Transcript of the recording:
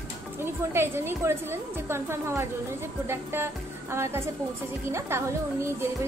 উনি ফোনটা এই জন্যই করেছিলেন যে কনফার্ম হওয়ার জন্য যে প্রোডাক্টটা আমার কাছে পৌঁছেছে কিনা, তাহলে উনি ডেলিভারি।